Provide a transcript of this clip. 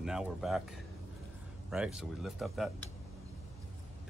Now we're back, right? So we lift up that.